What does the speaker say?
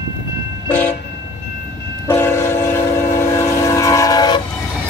(no speech)